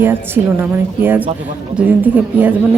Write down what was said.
পেঁয়াজ ছিল না, মানে পেঁয়াজ দুদিন থেকে পেঁয়াজ মানে।